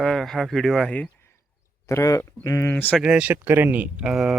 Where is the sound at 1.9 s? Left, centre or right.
Left.